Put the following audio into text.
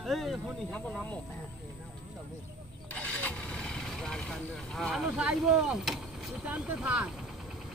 এই শুনি নামো নামো, মানুষ আইব, তুই টানতে থাক।